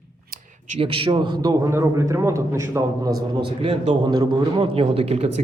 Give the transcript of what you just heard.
Якщо довго не роблять ремонт, от нещодавно до нас звернувся клієнт, довго не робив ремонт, в нього декілька.